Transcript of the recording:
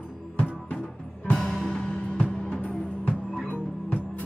(no speech)